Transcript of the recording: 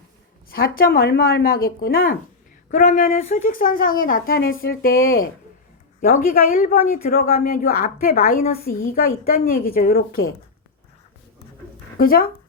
4점 얼마 얼마겠구나. 그러면은 수직선상에 나타냈을 때 여기가 1번이 들어가면 요 앞에 마이너스 2가 있다는 얘기죠. 요렇게. 그죠?